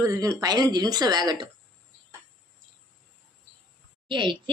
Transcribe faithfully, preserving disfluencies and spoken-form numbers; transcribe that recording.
இருபது பதினஞ்சு நிமிஷம் வேகட்டும். ஆயிடுச்சு.